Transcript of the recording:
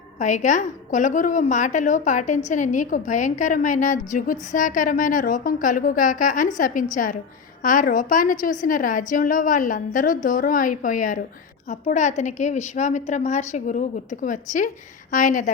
పైగా కులగురువు మాటలు పాటించని నీకు భయంకరమైన జుగుత్సాకరమైన రూపం కలుగుగాక అని శపించారు. ఆ రూపాన్ని చూసిన రాజ్యంలో వాళ్ళందరూ దూరం అయిపోయారు. అప్పుడు అతనికి విశ్వామిత్ర మహర్షి గురువు గుర్తుకు వచ్చి ఆయన.